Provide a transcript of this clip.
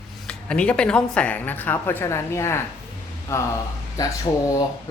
อันนี้จะเป็นห้องแสงนะครับ เพราะฉะนั้นเนี่ย จะโชว์